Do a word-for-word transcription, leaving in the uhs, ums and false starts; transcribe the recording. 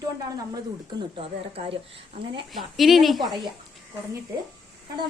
കൊണ്ടാണ് നമ്മളിത് ഉടുക്കുന്നത് കേട്ടോ, അത് വേറെ കാര്യം. അങ്ങനെ ദാ ഇനി ഇനി. കുറയുക, കുറഞ്ഞിട്ട് കണ്ടോ.